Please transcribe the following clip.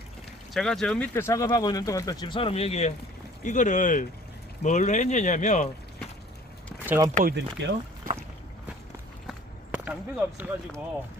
제가 저 밑에 작업하고 있는 동안 또 집사람 여기에 이거를 뭘로 했냐면 제가 한번 보여드릴게요. 장비가 없어가지고.